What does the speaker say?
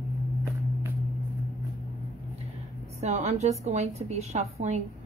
So I'm just going to be shuffling.